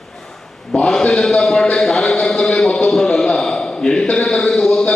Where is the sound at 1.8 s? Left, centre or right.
Centre.